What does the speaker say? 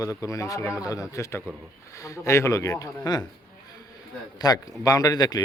যোগাযোগ করবেন, ইনশাল্লাহ আমরা দেওয়ার চেষ্টা করব। এই হলো গেট। হ্যাঁ, থাক, বাউন্ডারি দেখলে।